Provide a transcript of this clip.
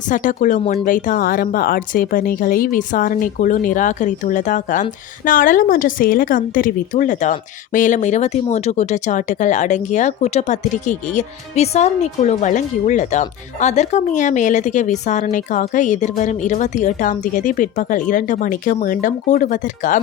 சட்டக்குழு முன்வைத்த ஆரம்ப ஆட்சேபனைகளை விசாரணை குழு நிராகரித்துள்ளதாக நாடாளுமன்ற செயலகம் தெரிவித்துள்ளது. மேலும் 23 குற்றச்சாட்டுகள் அடங்கிய குற்றப்பத்திரிகையை விசாரணை குழு வழங்கியுள்ளது. அதற்கமைய மேலதிக விசாரணைக்காக எதிர்வரும் 28ஆம் தேதி பிற்பகல் 2 மணிக்கு மீண்டும் கூடுவதற்கு